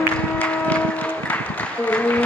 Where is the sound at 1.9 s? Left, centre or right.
Centre.